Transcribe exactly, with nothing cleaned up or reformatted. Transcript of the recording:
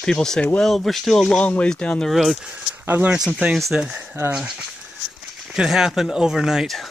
People say, well, we're still a long ways down the road. I've learned some things that uh, could happen overnight.